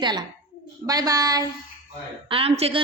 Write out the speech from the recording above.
त्याला bye bye. आमचे.